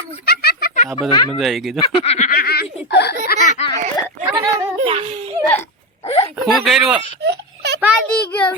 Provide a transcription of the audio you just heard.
આ બધા મજા આવી ગઈ. શું કર્યું? પાડી ગયો.